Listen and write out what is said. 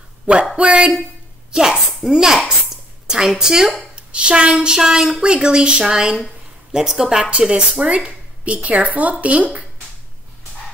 What word? Yes, next. Time to shine, shine, wiggly shine. Let's go back to this word. Be careful, think.